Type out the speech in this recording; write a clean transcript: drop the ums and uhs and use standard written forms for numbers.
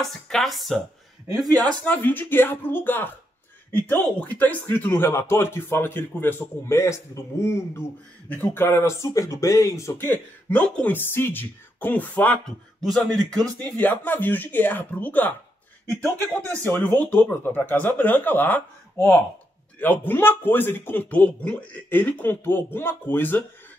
Caça, enviasse navio de guerra para o lugar. Então, o que está escrito no relatório, que fala que ele conversou com o mestre do mundo e que o cara era super do bem, não sei o quê, não coincide com o fato dos americanos terem enviado navios de guerra para o lugar. Então, o que aconteceu? Ele voltou para a Casa Branca lá, ó, alguma coisa ele contou, alguma coisa.